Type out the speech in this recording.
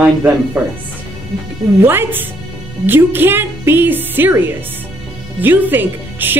Find them first. What? You can't be serious. You think